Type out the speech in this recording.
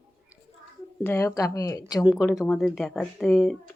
যাই হোক, আমি জুম করে তোমাদের দেখাতে।